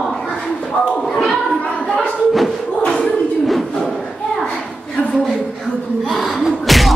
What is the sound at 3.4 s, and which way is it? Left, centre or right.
Bird, centre.